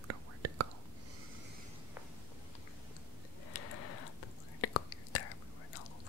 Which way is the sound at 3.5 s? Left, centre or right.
Left.